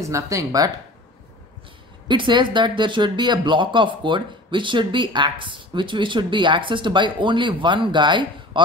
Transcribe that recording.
Is nothing but it says that there should be a block of code which should be accessed by only one guy or